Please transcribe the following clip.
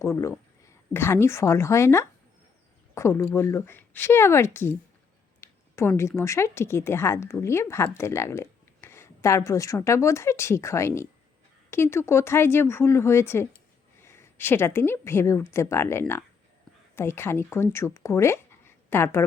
করল, ঘানি ফল হয় না? খলু বলল, সে আবার কি? পণ্ডিত মশাই টিকিতে হাত বুলিয়ে ভাবতে লাগলেন। তার প্রশ্নটা বোধহয় ঠিক হয়নি, কিন্তু কোথায় যে ভুল হয়েছে সেটা তিনি ভেবে উঠতে পারলেন না। তাই খানিকক্ষণ চুপ করে তারপর।